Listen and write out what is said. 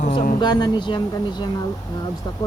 Sa mugana ni siyang kani siya nga obstacle.